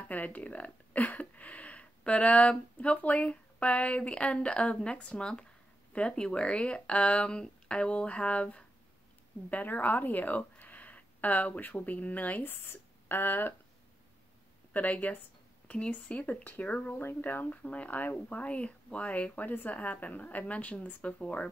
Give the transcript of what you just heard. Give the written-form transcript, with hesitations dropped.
Gonna do that. But hopefully by the end of next month, February, I will have better audio, which will be nice. But I guess, can you see the tear rolling down from my eye? Why does that happen? I've mentioned this before.